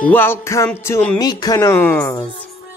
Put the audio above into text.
Welcome to Mykonos!